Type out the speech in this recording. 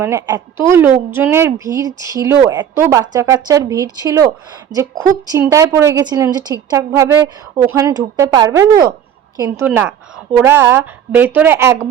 মানে এত লোকজনের ভিড় ছিল, এত বাচ্চা কাচ্চার ভিড় ছিল যে খুব চিন্তায় পড়ে গেছিলাম যে ঠিকঠাকভাবে ওখানে ঢুকতে পারবে তো, কিন্তু না, ওরা ভেতরে।